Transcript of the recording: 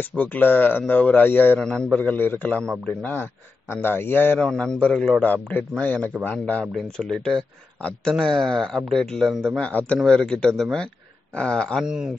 ஃபேஸ்புக்கில் அந்த ஒரு 5000 நண்பர்கள் இருக்கலாம் அப்படின்னா, அந்த 5000 நண்பர்களோட அப்டேட்டுமே எனக்கு வேண்டாம் அப்படின்னு சொல்லிட்டு அத்தனை அப்டேட்லேருந்துமே அத்தனை பேர்கிட்ட இருந்துமே.